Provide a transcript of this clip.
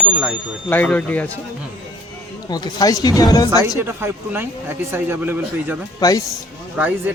একদম light weight. Light weight আছে। ওকে, size কি কি অ্যাভেলেবেল থাকছে? সাইজ এটা 5 টু 9, একই সাইজ অ্যাভেলেবেল পেয়ে যাবে। প্রাইস? প্রাইস।